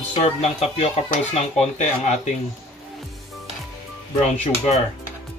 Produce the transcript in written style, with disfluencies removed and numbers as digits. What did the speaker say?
Absorb ng tapioca pearls ng konti ang ating brown sugar.